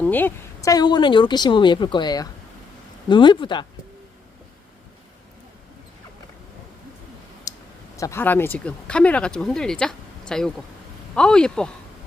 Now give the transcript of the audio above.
언니. 자, 요거는 요렇게 심으면 예쁠 거예요. 너무 예쁘다. 자, 바람에 지금 카메라가 좀 흔들리죠? 자, 요거. 아우, 예뻐.